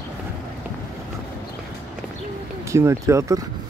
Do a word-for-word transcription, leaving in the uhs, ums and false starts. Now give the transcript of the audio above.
Кинотеатр.